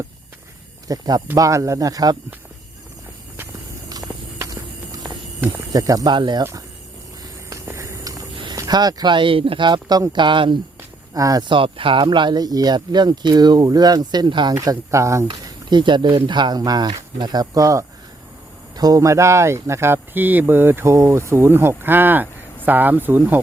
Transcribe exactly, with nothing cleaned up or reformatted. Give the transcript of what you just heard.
จะกลับบ้านแล้วนะครับ นี่จะกลับบ้านแล้ว ถ้าใครนะครับต้องการ อาสอบถามรายละเอียดเรื่องคิว เรื่องเส้นทางต่างๆ ที่จะเดินทางมานะครับ ก็ โทรมาได้นะครับที่เบอร์โทร ศูนย์ หก ห้า สาม ศูนย์ หก